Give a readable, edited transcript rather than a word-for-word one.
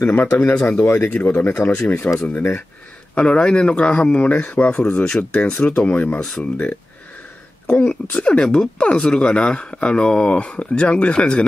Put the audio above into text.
でね、また皆さんとお会いできることをね、楽しみにしてますんでね。来年のカンハムもね、ワッフルズ出店すると思いますんで。次はね、物販するかな。ジャンクじゃないですけど、